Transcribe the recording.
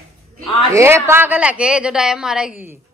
ये पागल है के जो डाया मारेगी?